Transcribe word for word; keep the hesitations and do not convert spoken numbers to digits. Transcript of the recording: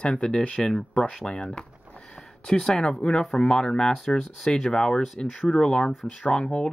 tenth edition Brushland. Two Scion of Una from Modern Masters, Sage of Hours, Intruder Alarm from Stronghold,